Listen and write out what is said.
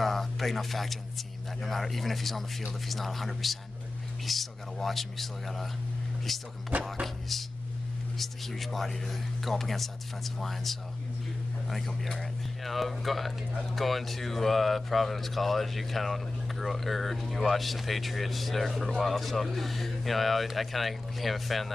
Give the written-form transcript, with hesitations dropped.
Big enough factor in the team that no matter, even if he's on the field, if he's not 100%, he's still got to watch him. He still can block. He's a huge body to go up against that defensive line. So I think he'll be all right. You know, going to Providence College, you kind of grew up, or you watched the Patriots there for a while. So, you know, I kind of became a fan.